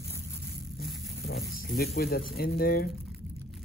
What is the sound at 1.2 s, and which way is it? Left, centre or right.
Speech, left.